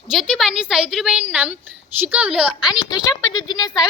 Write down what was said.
ज्योतिबांनी सावित्रीबाईंना शिकवलं आणि कशा पद्धतीने.